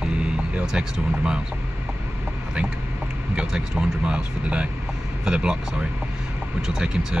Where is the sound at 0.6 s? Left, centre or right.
Centre.